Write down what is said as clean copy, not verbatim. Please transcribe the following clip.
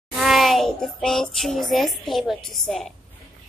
Hi, the fans choose this table to sit.